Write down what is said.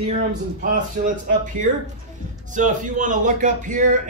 Theorems and postulates up here. So if you want to look up here.